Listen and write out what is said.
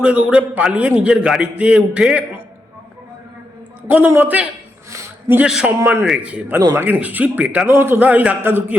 দৌড়ে পালিয়ে নিজের গাড়িতে উঠে কোনো মতে নিজের সম্মান রেখে, মানে ওনাকে নিশ্চয়ই পেটানো হতো না, এই ধাক্কাধুক্কি।